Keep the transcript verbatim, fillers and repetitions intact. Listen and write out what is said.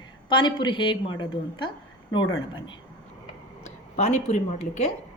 ಪಾನಿಪುರಿ ಹೇಗೆ ಮಾಡೋದು ಅಂತ ನೋಡೋಣ ಬನ್ನಿ. ಪಾನಿಪುರಿ ಮಾಡಲಿಕ್ಕೆ.